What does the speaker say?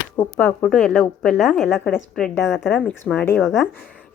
ಉಪ್ಪು ಹಾಕ್ಬಿಟ್ಟು ಎಲ್ಲ ಉಪ್ಪೆಲ್ಲ ಎಲ್ಲ ಕಡೆ ಸ್ಪ್ರೆಡ್ ಆಗೋ ಥರ ಮಿಕ್ಸ್ ಮಾಡಿ ಇವಾಗ.